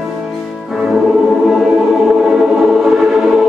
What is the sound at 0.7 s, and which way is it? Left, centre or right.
Music, centre.